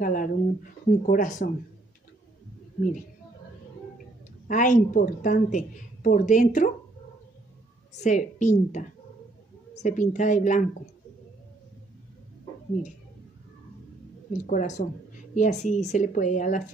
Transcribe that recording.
Regalar un corazón. Miren. Ah, importante. Por dentro se pinta de blanco. Miren, el corazón. Y así se le puede a las